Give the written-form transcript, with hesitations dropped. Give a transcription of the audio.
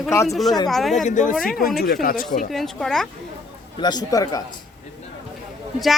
কাজগুলো দেখেন, পুরোটা কিন্তু সিকোয়েন্স জুড়ে কাজ করা, সিকোয়েন্স করা প্লাস সুতার কাজ। যা।